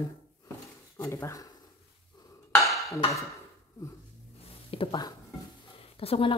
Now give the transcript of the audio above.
O, di ba? Ano guys? Ito pa. Kaso nga lang.